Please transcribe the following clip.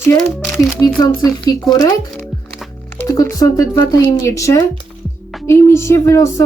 Tych widzących figurek. Tylko to są te dwa tajemnicze. I mi się wylosowało.